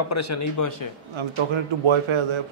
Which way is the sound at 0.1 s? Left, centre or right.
Left.